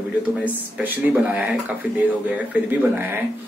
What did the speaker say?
Video तो मैंने specially बनाया है, काफी देर हो गया है फिर भी बनाया है।